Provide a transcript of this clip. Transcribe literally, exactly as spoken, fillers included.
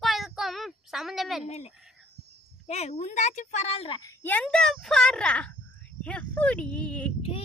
இதுக்கும் சம்மந்தமே இல்லை. ஏய் உந்தாச்சும் பரவாயில்லடா, எந்த பாடுறா எப்படி?